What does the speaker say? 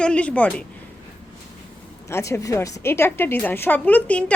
40 body. আচ্ছা viewers, এটা একটা ডিজাইন, সবগুলো তিনটা।